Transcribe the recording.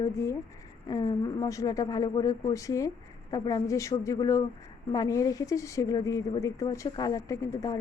দিয়ে মশলাটা ভালো করে কষিয়ে তারপরে আমি যে সবজিগুলো বানিয়ে রেখেছি সেগুলো দিয়ে দেবো। দেখতে পাচ্ছ কালারটা কিন্তু দারুণ।